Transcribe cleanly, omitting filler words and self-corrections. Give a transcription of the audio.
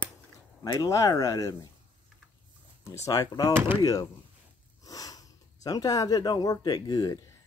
Made a liar out of me. It cycled all three of them. Sometimes it don't work that good.